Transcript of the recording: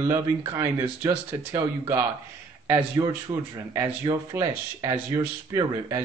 Loving kindness, just to tell you, God, as your children, as your flesh, as your spirit, as